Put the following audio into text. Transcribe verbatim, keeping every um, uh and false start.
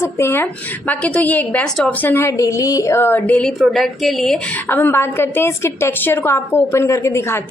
सकते हैं। बाकी तो ये एक बेस्ट ऑप्शन है daily daily product के लिए। अब हम बात करते हैं इसके टेक्सचर को, आपको ओपन करके दिखाते।